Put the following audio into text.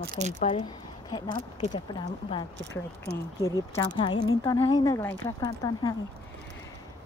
27ខែ10គេចាប់ផ្ដើមបើកជាផ្លូវការគេរៀបចំហើយនេះតន់ហើយនៅកន្លែងខ្លះខ្លះតន់ហើយ។